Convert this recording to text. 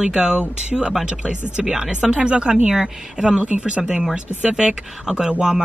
Go to a bunch of places, to be honest. Sometimes I'll come here if I'm looking for something more specific. I'll go to Walmart.